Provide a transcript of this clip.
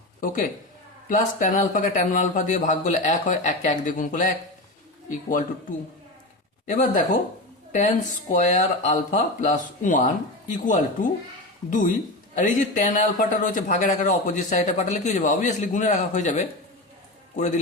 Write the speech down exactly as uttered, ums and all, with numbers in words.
Okay, plus tan আলফাকে tan alpha দিয়ে ভাগ করলে এক হয়, এক এক দিয়ে গুণ করলে এক, equal to two. এবার দেখো, tan square alpha plus one equal to দুই। আর এই যে ট্যান আলফাটা রয়েছে, ভাগের আকারে অপোজিট সাইডে পাঠালে কি হয়ে যাবে? অবভিয়াসলি গুণের আকার হয়ে যাবে। করে দিলে।